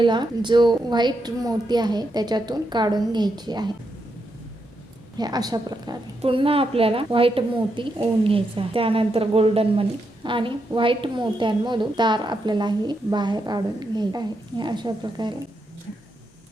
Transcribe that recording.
जो व्हाईट मोती आहे त्याच्यातून काढून घ्यायची आहे. हे अशा प्रकारे पुन्हा आपल्याला व्हाईट मोती ओवून घ्यायचा आहे. त्यानंतर गोल्डन मनी आणि व्हाईट मोत्यांमधून तार आपल्याला ही बाहेर काढून घ्यायची आहे. हे अशा प्रकारे.